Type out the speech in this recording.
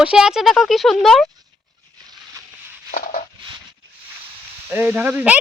বসে আছে দেখো কি সুন্দর। এই ঢাকা দিস. এই।